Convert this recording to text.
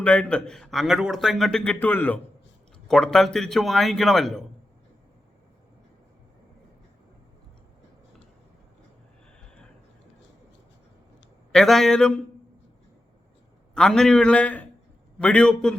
ഉണ്ടായിട്ടുണ്ട്. അങ്ങോട്ട് കൊടുത്താൽ ഇങ്ങോട്ടും കിട്ടുമല്ലോ, കൊടുത്താൽ തിരിച്ചു വാങ്ങിക്കണമല്ലോ. ഏതായാലും അങ്ങനെയുള്ള വെടിവെപ്പും.